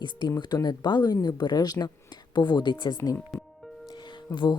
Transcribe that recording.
І з тими, хто недбало і необережно поводиться з ним.